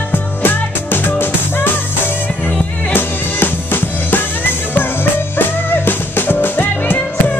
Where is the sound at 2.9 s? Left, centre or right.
Left.